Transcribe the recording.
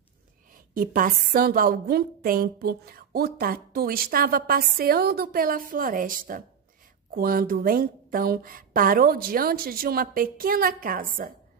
E passando algum tempo, o tatu estava passeando pela floresta, quando então parou diante de uma pequena casa.